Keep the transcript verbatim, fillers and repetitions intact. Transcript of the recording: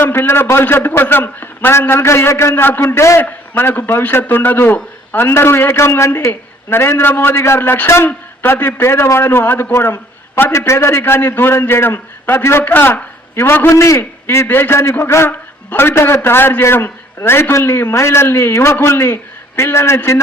పిల్లల భవిష్యత్తు కోసం మనం కనుక ఏకం కాకుంటే మనకు భవిష్యత్తు ఉండదు. అందరూ ఏకం కండి. నరేంద్ర మోదీ గారి లక్ష్యం ప్రతి పేదవాడను ఆదుకోవడం, ప్రతి పేదరికాన్ని దూరం చేయడం, ప్రతి ఒక్క యువకుణ్ణి ఈ దేశానికి ఒక భవితగా తయారు చేయడం, రైతుల్ని, మహిళల్ని, యువకుల్ని, పిల్లల్ని, చిన్న.